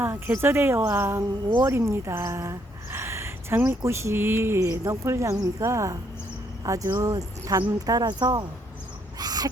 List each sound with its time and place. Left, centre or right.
0.0 s speech: right
7.9 s speech: right
9.1 s owl: right